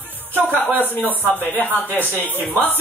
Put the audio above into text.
今日かお休みの3名で判定していきます。